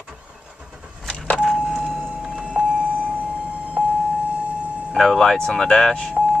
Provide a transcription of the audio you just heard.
No lights on the dash.